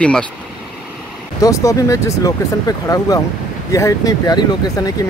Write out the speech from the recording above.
ही मस्त। दोस्तों अभी मैं जिस लोकेशन पे खड़ा हुआ हूँ यह इतनी प्यारी लोकेशन है कि।